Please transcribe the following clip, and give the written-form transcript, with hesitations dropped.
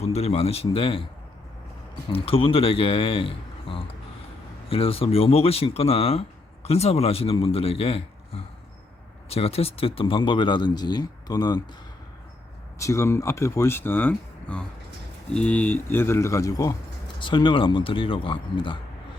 분들이 많으신데 그분들에게 예를 들어서 묘목을 심거나 근삽을 하시는 분들에게 제가 테스트했던 방법이라든지 또는 지금 앞에 보이시는 이 얘들을 가지고 설명을 한번 드리려고 합니다.